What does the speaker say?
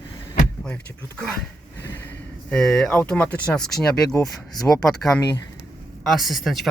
O, jak cieplutko. Automatyczna skrzynia biegów z łopatkami, asystent.